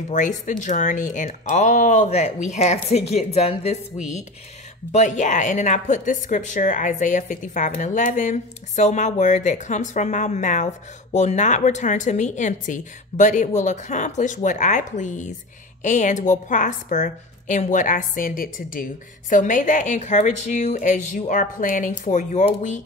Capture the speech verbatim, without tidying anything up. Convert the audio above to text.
Embrace the journey and all that we have to get done this week. But yeah, and then I put the scripture, Isaiah fifty-five and eleven. So my word that comes from my mouth will not return to me empty, but it will accomplish what I please and will prosper in what I send it to do. So may that encourage you as you are planning for your week.